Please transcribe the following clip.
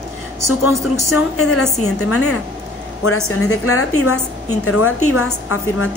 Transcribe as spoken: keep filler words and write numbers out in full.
Su construcción es de la siguiente manera: oraciones declarativas, interrogativas, afirmativas.